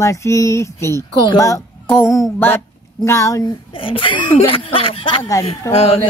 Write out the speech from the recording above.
Masisi. Kung. Kung ba't nga Ganto. Ah, ganto.